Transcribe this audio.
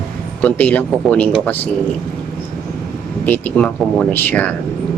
Kunti lang kukunin ko kasi titikman ko muna siya.